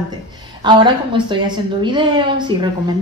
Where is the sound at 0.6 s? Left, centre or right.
Centre.